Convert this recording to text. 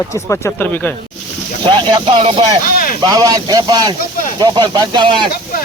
2575 बिका है. 51 रुपये, 52, 53, 54, 55.